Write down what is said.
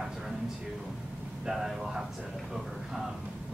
Have to run into that I will have to overcome.